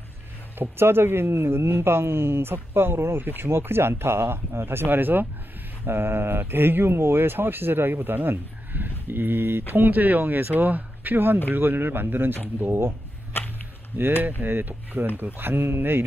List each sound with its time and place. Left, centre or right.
0.6 s speech: right
4.8 s speech: right
5.9 s speech: right
13.4 s whip: left
13.9 s speech: right